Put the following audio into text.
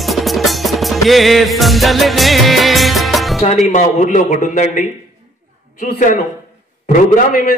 ये संदल ने। కానీ మా ఊర్లో ఒకటి ఉందండి, చూశాను. ప్రోగ్రామ్ ఏమైంది?